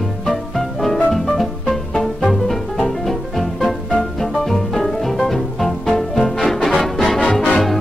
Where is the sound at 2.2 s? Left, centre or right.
Centre.